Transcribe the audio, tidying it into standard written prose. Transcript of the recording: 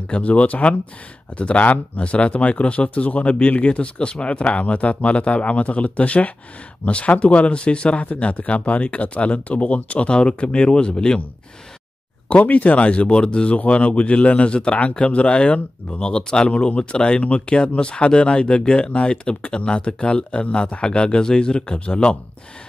ከም ዝበፅሖን እቲ ጥርዓን መስራቲ ማይክሮሶፍት ዝኾነ ቢል ጌትስ ቅስሚ 20 ዓመታት ማለት ኣብ ዓመተ 2000 ምስ ሓንቲ ጓል ኣንስተይቲ ሰራሕተኛ እቲ company ቀጻልን ጥቡቕን ፆታዊ ርክብ ነይርዎ ዝብል እዩ። ኮሚቴ ናይዚ ቦርድ ዝኾነ ጉጅለ ነዚ ጥርዓን ከም ዝረኣዮን ብምቕጻል ምሉእ ምፅራይ ንምክያድ ምስ ሓደ ናይ ደገ ናይ ጥብቅና ትካል እናተሓጋገዘ እዩ ዝርከብ ዘሎ።